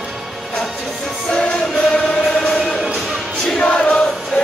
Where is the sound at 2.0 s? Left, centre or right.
Left.